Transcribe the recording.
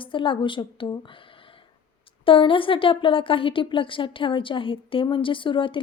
लागू शकतो. तळण्यासाठी आपल्याला काही टिप लक्षात ठेवायचे आहेत, ते म्हणजे सुरुवातीला.